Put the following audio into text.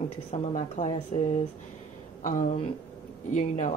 To some of my classes. You know,